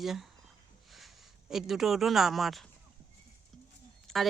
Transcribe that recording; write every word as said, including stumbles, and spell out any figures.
এই দুটো উঠোন আমার। আর।